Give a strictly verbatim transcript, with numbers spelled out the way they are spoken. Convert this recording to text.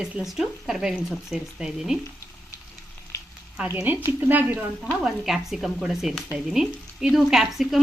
ಎಸ್ಲಷ್ಟು ಕರಿಬೇವಿನ ಸೊಪ್ಪು ಸೇರಿಸ್ತಾ ಇದ್ದೀನಿ. ಹಾಗೆಯೇ ಚಿಕ್ಕದಾಗಿರುವಂತಹ ಒಂದು ಕ್ಯಾಪ್ಸಿಕಮ್ ಕೂಡ ಸೇರಿಸ್ತಾ ಇದ್ದೀನಿ. ಇದು ಕ್ಯಾಪ್ಸಿಕಮ್.